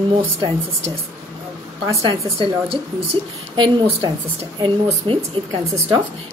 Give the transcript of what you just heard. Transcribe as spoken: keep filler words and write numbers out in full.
N MOS transistors. Pass transistor logic using N MOS transistor. N MOS means it consists of